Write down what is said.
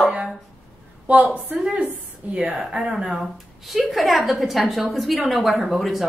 Yeah. Well, Cynder's, yeah, I don't know. She could have the potential, because we don't know what her motives are.